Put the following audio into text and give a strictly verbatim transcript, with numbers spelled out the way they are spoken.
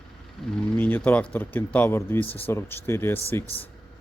Міні-трактор Кентавр двісті сорок чотири S X.